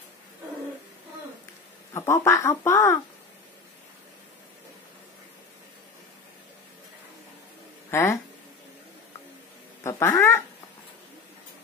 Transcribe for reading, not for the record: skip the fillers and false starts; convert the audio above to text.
Apa Pak? Apa? Hah? Bapak?